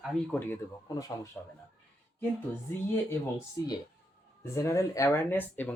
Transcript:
আমি করিয়ে দেবো, কোনো সমস্যা হবে না। কিন্তু জিএ এবং CA, general awareness এবং